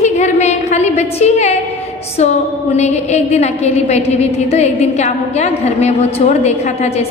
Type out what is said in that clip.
घर में खाली बच्ची है। सो उन्हें एक दिन अकेली बैठी हुई थी, तो एक दिन क्या हो गया, घर में वो चोर देखा था। जैसे।